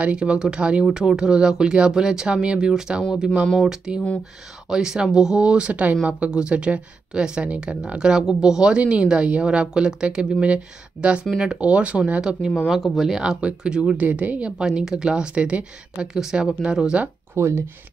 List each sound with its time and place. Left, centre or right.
0.0 s a woman's voice: centre
12.8 s speech: centre
13.1 s speech: centre
14.6 s a woman's voice: centre
17.4 s speech: right